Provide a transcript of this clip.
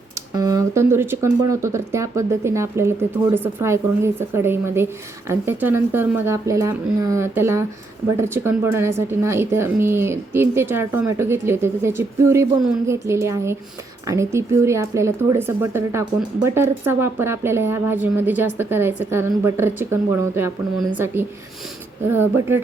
Tandoori chicken बनवतो तर त्या पद्धतीने आपल्याला ते थोडंसं फ्राय करून घ्यायचं कढईमध्ये. आणि त्याच्यानंतर मग आपल्याला त्याला बटर चिकन बनवण्यासाठी ना इथं मी 3 ते 4 टोमॅटो घेतले होते, तर त्याची प्युरी बनवून घेतलेली आहे. आणि ती प्युरी आपल्याला थोडंसं बटर टाकून, बटरचा वापर आपल्याला ह्या भाजीमध्ये जास्त करायचं, कारण बटर चिकन बनवतो आहे आपण म्हणूनसाठी. तर बटर.